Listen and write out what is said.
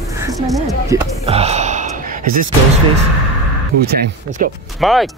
He's my man. Is this Ghostface? Wu-Tang. Let's go. Mike!